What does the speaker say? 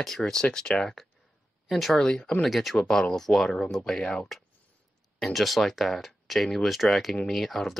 Here at 6, Jack. And Charlie, I'm going to get you a bottle of water on the way out. And just like that, Jamie was dragging me out of the